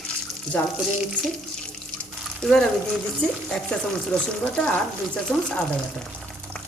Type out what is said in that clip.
জাল করে নিচ্ছি। এবার আমি দিয়ে দিচ্ছি 1 চা চামচ রসুন বাটা আর 2 চা চামচ আদা বাটা।